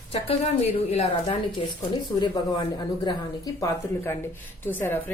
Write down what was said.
చక్కగా మీరు ఇలా రథాన్ని చేసుకొని సూర్య భగవాన్ అనుగ్రహానికి పాత్రులు కండి. చూసారా?